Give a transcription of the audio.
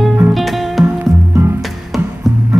(no speech)